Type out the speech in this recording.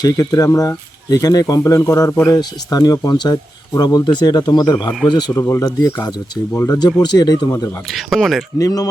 সেই ক্ষেত্রে আমরা এখানে কমপ্লেন করার পরে স্থানীয় পঞ্চায়েত ওরা বলতেছে এটা তোমাদের ভাগ্য যে ছোটো বোল্ডার দিয়ে কাজ হচ্ছে, এই বোল্ডার যে পড়ছে এটাই তোমাদের ভাগ্য। মানের নিম্ন।